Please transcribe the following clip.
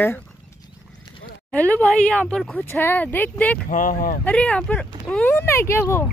Hello भाई, यहाँ पर कुछ है, देख देख। हाँ हाँ। अरे यहाँ पर ऊन है क्या वो?